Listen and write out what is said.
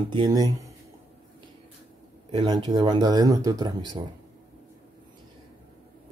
Mantiene el ancho de banda de nuestro transmisor.